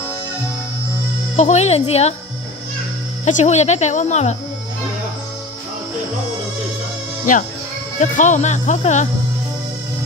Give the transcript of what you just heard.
Có hối lần gì á?他chỉ hối bé bé ôm mà rồi. Dạ, cái khó mà khó cơ.